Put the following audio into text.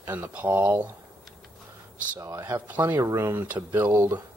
and the pawl. So I have plenty of room to build